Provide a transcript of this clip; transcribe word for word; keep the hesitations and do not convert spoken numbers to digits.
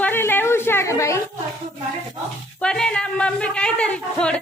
परी लय हुशार आहे बाई, पण आहे ना मम्मी काहीतरी खोड.